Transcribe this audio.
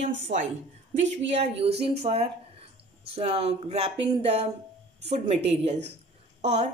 Foil, which we are using for wrapping the food materials, or